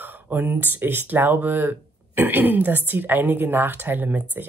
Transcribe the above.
Und ich glaube, das zieht einige Nachteile mit sich.